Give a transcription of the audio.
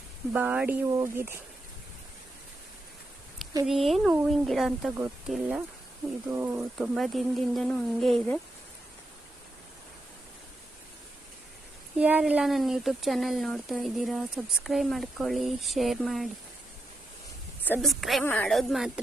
Body ಹೋಗಿದೆ. ಇದು ಏನು ಹೂವಿನ ಗಿಡ ಅಂತ ಗೊತ್ತಿಲ್ಲ. ಇದು ತುಂಬ ದಿನದಿಂದನೂ ಹಂಗೆ ಇದೆ. ಯಾರೆಲ್ಲ ನನ್ನ ಯೂಟ್ಯೂಬ್ ಚಾನಲ್ ನೋಡ್ತಾ ಇದ್ದೀರಾ, ಸಬ್ಸ್ಕ್ರೈಬ್ ಮಾಡ್ಕೊಳ್ಳಿ, ಶೇರ್ ಮಾಡಿ. ಸಬ್ಸ್ಕ್ರೈಬ್ ಮಾಡೋದು ಮಾತ್ರ.